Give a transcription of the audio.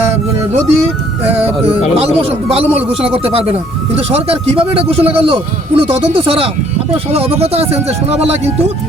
নদী বালুমহল ঘোষণা করতে পারবে না। কিন্তু সরকার কিভাবে এটা ঘোষণা করলো কোনো তদন্ত ছাড়া? আপনারা সবাই অবগত আছেন যে সোনাবালা কিন্তু